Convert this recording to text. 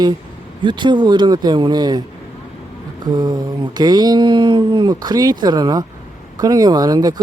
유튜브 이런 것 때문에 그 뭐 개인 뭐 크리에이터라나 그런 게 많은데.